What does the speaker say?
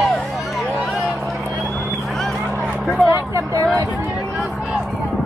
Protect up there, Lexi.